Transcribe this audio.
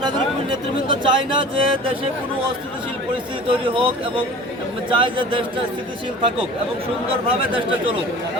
নাগরিক কমিটির নেতৃবৃন্দ চায় না যে দেশে কোনো অস্থিতিশীল পরিস্থিতি তৈরি হোক এবং চায় যে দেশটা স্থিতিশীল থাকুক এবং সুন্দরভাবে দেশটা চলুক।